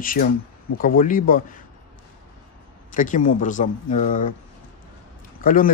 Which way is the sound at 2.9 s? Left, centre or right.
Left.